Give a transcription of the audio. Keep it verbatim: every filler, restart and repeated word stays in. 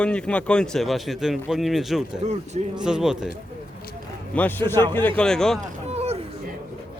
Konik ma końce właśnie, ten powinien mieć żółte. sto złotych. Masz siuszek ile, kolego?